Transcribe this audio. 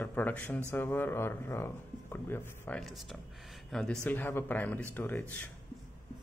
Production server, or could be a file system. Now this will have a primary storage.